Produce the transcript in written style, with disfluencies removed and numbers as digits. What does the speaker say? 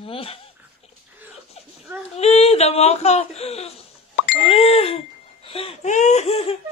Ih, dah makan.